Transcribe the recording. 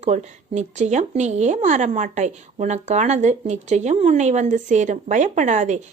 நிச்சயம் நீ ஏமாற மாட்டாய். உனக்கானது நிச்சயம் உன்னை வந்து சேரும். பயப்படாதே.